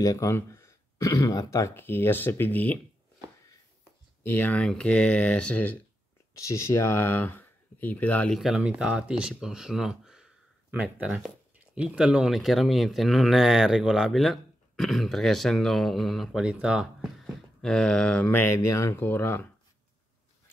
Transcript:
Con attacchi SPD e anche se ci sia i pedali calamitati si possono mettere. Il tallone chiaramente non è regolabile perché essendo una qualità media ancora.